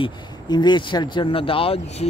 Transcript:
Invece al giorno d'oggi.